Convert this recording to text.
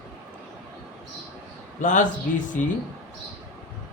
Plus BC.